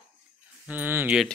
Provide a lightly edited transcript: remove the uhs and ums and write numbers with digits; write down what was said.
ये।